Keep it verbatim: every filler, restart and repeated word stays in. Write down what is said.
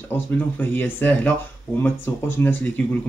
Ausbildung فهي سهلة، وما تسوقوش الناس اللي كيقول لكم.